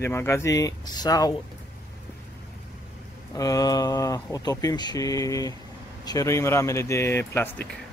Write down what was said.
De magazii sau o topim și ceruim ramele de plastic.